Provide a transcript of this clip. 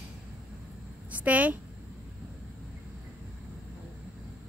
Stay.